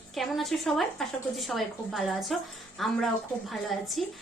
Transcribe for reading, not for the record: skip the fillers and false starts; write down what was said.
কেমন আছো সবাই? আশা করছি সবাই খুব ভালো আছো, আমরাও খুব ভালো আছি।